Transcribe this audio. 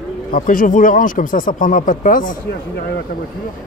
Après, je vous le range, comme ça, ça prendra pas de place. Il arrive à ta voiture.